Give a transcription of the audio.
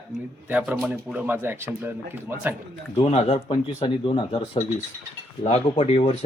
मी त्याप्रमाणे पुढं माझं ॲक्शन प्लॅन नक्की तुम्हाला सांगेल. 2025 आणि 2026 लागोपाठ हे वर्ष.